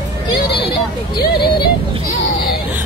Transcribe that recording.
You did it! You did it!